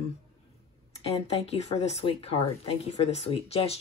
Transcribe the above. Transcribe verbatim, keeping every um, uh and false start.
And thank you for the sweet card. Thank you for the sweet gesture.